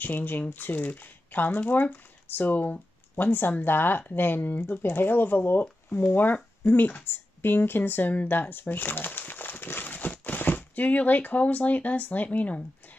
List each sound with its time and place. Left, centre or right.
0.0 s speech: left